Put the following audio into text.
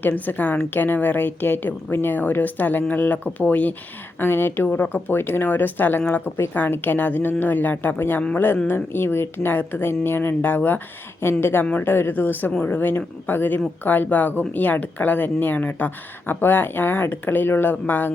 Items കാണിക്കാനോ variety ആയിട്ട് പിന്നെ ഓരോ സ്ഥലങ്ങളിലൊക്കെ പോയി അങ്ങനെ ടൂറൊക്കെ പോയിട്ട് ഇങ്ങനെ ഓരോ സ്ഥലങ്ങളൊക്കെ പോയി കാണിക്കാൻ അതിനൊന്നും അല്ല കേട്ടോ. അപ്പോൾ നമ്മളെന്നും ഈ വീട്ടിനകത്ത് തന്നെയാണ് ഉണ്ടാവുക. നമ്മളുടെ ഒരു ദിവസം മുഴുവനും പകുതി മുക്കാൽ ഭാഗവും ഈ അടുക്കള തന്നെയാണ് കേട്ടോ. അപ്പോൾ ആ അടുക്കളയിലുള്ള ഭാഗങ്ങൾ.